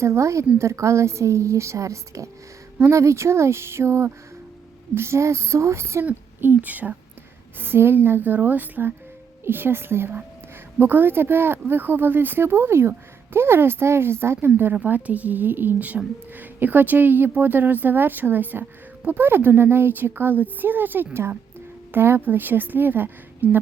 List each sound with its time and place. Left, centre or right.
0.0 s a woman's voice: right
6.1 s speech: right